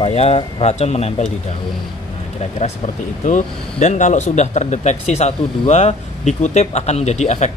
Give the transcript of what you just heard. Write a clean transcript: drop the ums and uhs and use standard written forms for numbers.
Supaya racun menempel di daun. Nah, kira-kira seperti itu. Dan kalau sudah terdeteksi 1-2 dikutip akan menjadi efek.